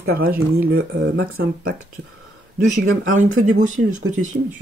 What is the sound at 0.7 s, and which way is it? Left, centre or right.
Speech, right.